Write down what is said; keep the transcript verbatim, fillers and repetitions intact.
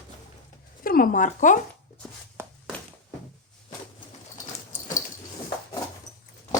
Фірма Марко.